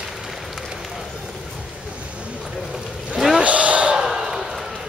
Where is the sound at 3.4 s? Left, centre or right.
Right.